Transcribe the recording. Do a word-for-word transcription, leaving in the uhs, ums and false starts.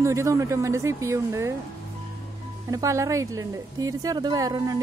നൂറ്റി തൊണ്ണൂറ്റൊമ്പതിന്റെ C P U ഉണ്ട്. അങ്ങനെ പല റേറ്റിലുണ്ട്. തീരെ ചെറുത് വേറെ ഒന്നുണ്ട്.